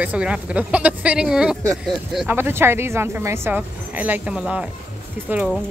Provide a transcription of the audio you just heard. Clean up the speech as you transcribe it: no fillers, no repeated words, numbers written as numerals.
So we don't have to go to the fitting room. I'm about to try these on for myself. I like them a lot. These little